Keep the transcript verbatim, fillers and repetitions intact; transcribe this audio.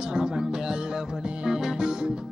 ታምሜያለሁ እኔ።